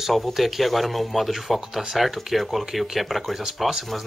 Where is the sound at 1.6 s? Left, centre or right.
Centre.